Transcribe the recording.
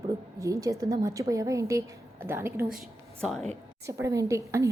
ఇప్పుడు ఏం చేస్తుందో మర్చిపోయావా ఏంటి? దానికి నువ్వు సారీ చెప్పడం ఏంటి అని.